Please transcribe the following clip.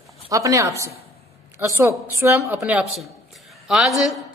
अपने आप से, अशोक स्वयं अपने आप से। आज।